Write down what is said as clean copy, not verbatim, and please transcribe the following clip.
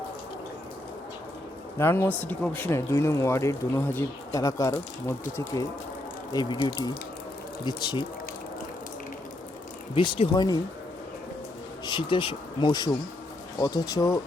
Narayanganj city কর্পোরেশনের ২ নং ওয়ার্ডের দনুহাজির এলাকার মধ্যে থেকে এই ভিডিওটি দিচ্ছি। বৃষ্টি হয়নি, শীতের মৌসুম, অথচ।